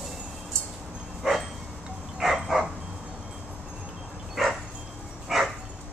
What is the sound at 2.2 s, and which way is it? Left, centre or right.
Dog, centre.